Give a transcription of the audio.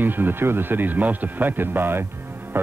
From the two of the cities most affected by